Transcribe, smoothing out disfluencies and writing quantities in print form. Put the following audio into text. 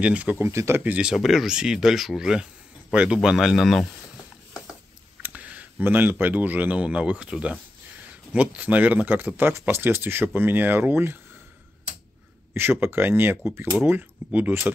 Где-нибудь в каком-то этапе здесь обрежусь и дальше уже пойду банально, ну, банально пойду уже, ну, на выход туда. Вот, наверное, как-то так. Впоследствии еще поменяю руль. Еще пока не купил руль. Буду,